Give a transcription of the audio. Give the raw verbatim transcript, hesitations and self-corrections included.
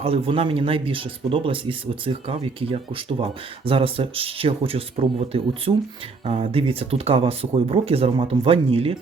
Але вона мені найбільше сподобалась із оцих кав, які я куштував. Зараз ще хочу спробувати оцю. Дивіться, тут кава сухої обробки з ароматом ванілі.